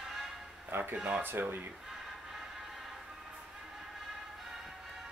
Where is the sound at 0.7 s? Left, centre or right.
Right.